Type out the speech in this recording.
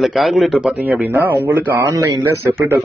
இந்த கால்குலேட்டர் பாத்தீங்க அப்படின்னா உங்களுக்கு ஆன்லைன்ல செப்பரேட்டா.